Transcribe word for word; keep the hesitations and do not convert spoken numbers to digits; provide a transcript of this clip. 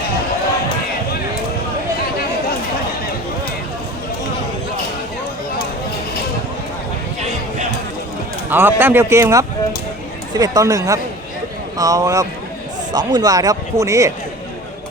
เอาครับแต้มเดียวเกมครับ สิบเอ็ดต่อหนึ่งครับ เอาครับ สองหมื่นบาทครับคู่นี้